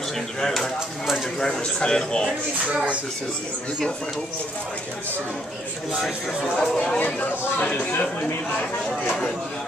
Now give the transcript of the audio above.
Seem to be Like the driver's a dead halt. I don't know what this is. Is it meatloaf, I hope? I can't see. It is definitely meatloaf. Okay, good.